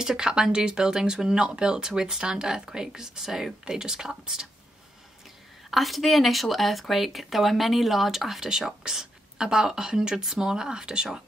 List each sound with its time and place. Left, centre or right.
0.0 s speech: centre
5.7 s speech: centre